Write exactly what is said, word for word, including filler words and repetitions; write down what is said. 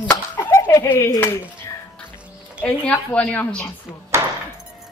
Ehiafoɔ ne ahomasoɔ.